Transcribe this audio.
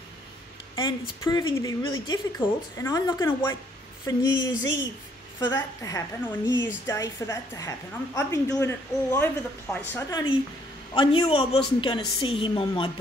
And it's proving to be really difficult, and I'm not going to wait for New Year's Eve for that to happen, or New Year's Day for that to happen. I've been doing it all over the place. I knew I wasn't going to see him on my